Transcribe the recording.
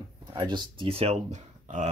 I just detailed.